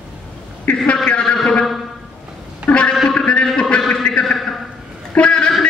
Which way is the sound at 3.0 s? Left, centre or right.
Centre.